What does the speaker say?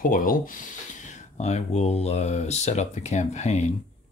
Coil, I will set up the campaign.